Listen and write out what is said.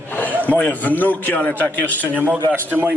Moje wnuki, ale tak jeszcze nie mogę, aż tym moim.